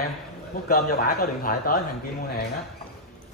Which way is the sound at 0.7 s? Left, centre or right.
Left.